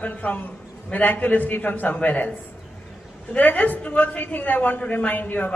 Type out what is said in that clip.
From miraculously from somewhere else. So there are just two or three things I want to remind you about.